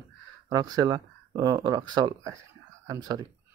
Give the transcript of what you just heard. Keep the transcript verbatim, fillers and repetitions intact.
Raxaul, uh, Raxaul, I think, I'm sorry.